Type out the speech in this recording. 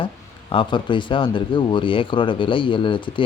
Offer ப்ரைஸாக வந்திருக்கு. ஒரு ஏக்கரோட விலை 7 லட்சத்தி.